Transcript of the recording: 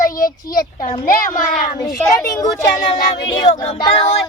કરીએ છીએ. તમને અમારા મિસ્ટર ડીંગુ ચેનલના વિડીયો ગમતા હોય.